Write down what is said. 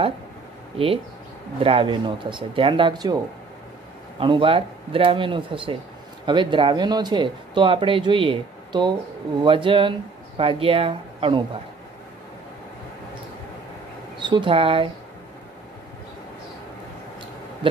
એ દ્રાવ્યનો થશે. ધ્યાન રાખજો, અણુભાર દ્રાવ્યનો થશે. હવે દ્રાવ્યનો છે તો આપણે જોઈએ તો વજન ભાગ્યા અણુભાર શું થાય?